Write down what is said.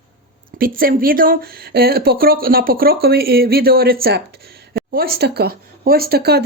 Під цим відео на покроковий відеорецепт. Ось така. Ось така.